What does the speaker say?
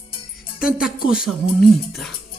Tanta cosa bonita.